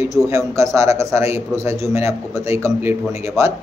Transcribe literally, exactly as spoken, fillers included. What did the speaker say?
जो है उनका सारा का सारा ये प्रोसेस जो मैंने आपको बताई कंप्लीट होने के बाद।